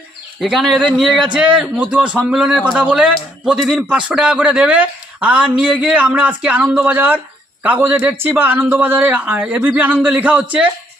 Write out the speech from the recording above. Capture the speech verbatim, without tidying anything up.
এখানে এদের নিয়ে গেছে মতুয়া সম্মেলনের কথা বলে প্রতিদিন পাঁচশো টাকা করে দেবে। আর নিয়ে গিয়ে আমরা আজকে আনন্দবাজার কাগজে দেখছি বা আনন্দবাজারে এবিপি আনন্দ লেখা হচ্ছে।